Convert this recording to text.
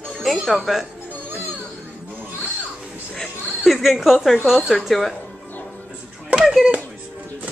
Think of it. He's getting closer and closer to it. Come on, kitty.